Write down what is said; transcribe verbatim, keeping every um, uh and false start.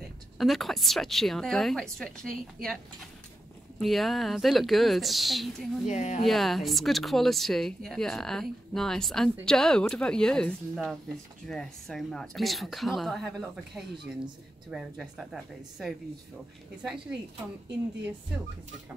And they're quite stretchy, aren't they? They are quite stretchy, yeah. Yeah, they look good. Yeah, Yes, good quality. Yeah, Yeah, nice. And Joe, what about you? I just love this dress so much. I mean, it's Beautiful colour. Not that I have a lot of occasions to wear a dress like that, but it's so beautiful. It's actually from India Silk is the company.